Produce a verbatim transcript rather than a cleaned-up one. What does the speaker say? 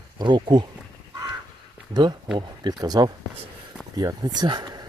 Року. Да? О, підказав. П'ятниця.